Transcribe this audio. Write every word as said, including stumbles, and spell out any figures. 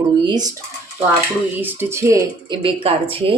East. તો આપણું East છે એ બેકાર છે.